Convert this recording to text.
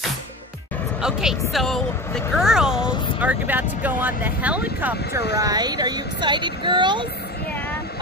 Okay, so the girls are about to go on the helicopter ride. Are you excited, girls? Yeah.